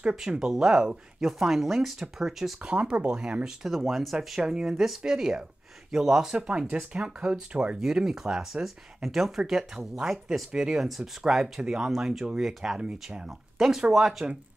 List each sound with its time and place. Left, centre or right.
0.1 s speech: centre
1.4 s speech: centre
2.6 s speech: centre
3.6 s speech: centre
6.3 s speech: right